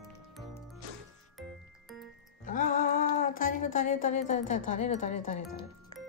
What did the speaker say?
あー、足りる足りる足りる足りる足りる足りる足りる足りる。